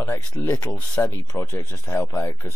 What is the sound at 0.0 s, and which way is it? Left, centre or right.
Speech, left.